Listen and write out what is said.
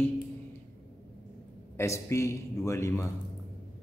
SP25.